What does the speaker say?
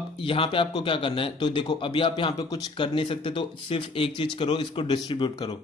यहाँ पे आपको क्या करना है, तो देखो अभी आप यहाँ पे कुछ कर नहीं सकते, तो सिर्फ एक चीज करो, इसको डिस्ट्रीब्यूट करो।